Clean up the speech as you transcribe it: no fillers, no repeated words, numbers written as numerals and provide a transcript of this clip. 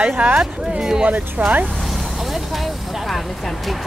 I had. Do you want to try? I want to try that.